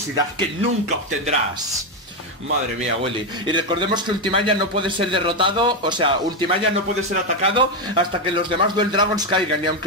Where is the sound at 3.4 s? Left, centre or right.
Centre.